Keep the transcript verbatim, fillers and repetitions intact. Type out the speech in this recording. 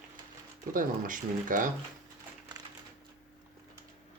Tutaj mamy szminkę.